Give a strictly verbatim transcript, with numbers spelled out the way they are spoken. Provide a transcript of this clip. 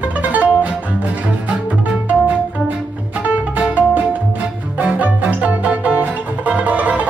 (no speech)